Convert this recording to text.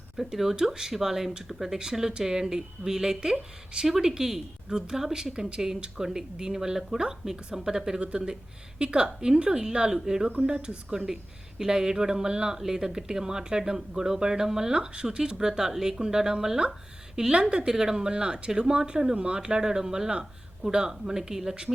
ప్రతిరోజు శివాలయం చుట్టూ ప్రదక్షిణలు చేయండి. వీలైతే శివుడికి రుద్రాభిషేకం చేయించుకోండి. దీనివల్ల కూడా మీకు సంపద పెరుగుతుంది. ఇక ఇంట్లో ఇల్లాలు ఏడవకుండా చూసుకోండి. ఇలా ఏడవడం వలన లేదా గట్టిగా మాట్లాడడం, గొడవ పడడం వలన, శుచి శుభ్రత లేకుండా వల్ల, ఇల్లంతా తిరగడం వలన, చెడు మాటలు మాట్లాడడం వల్ల కూడా మనకి లక్ష్మీ.